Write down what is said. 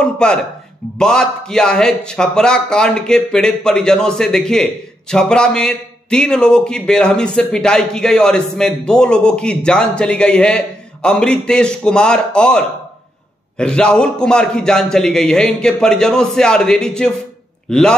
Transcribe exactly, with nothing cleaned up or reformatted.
पर बात किया है छपरा कांड के पीड़ित परिजनों से। देखिए, छपरा में तीन लोगों की बेरहमी से पिटाई की गई और इसमें दो लोगों की जान चली गई है। अमृतेश कुमार और राहुल कुमार की जान चली गई है। इनके परिजनों से आरजेडी चीफ लालू।